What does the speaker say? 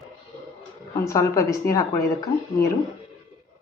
ಒಂದು ಸ್ವಲ್ಪ ಬಿಸಿನೀರು ಹಾಕ್ಕೊಳ್ಳಿ ಇದಕ್ಕೆ ನೀರು.